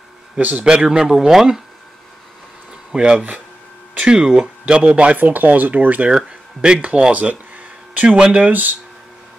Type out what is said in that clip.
This is bedroom number 1. We have two double bifold closet doors there, big closet, two windows.